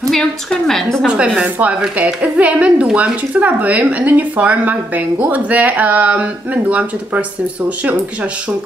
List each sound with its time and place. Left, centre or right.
0.1 s a woman's voice: centre
1.0 s a woman's voice: centre